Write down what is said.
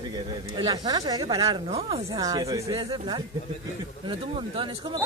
En la zona se hay que parar, ¿no? O sea, sí, es de plan. Lo noto un montón. Es como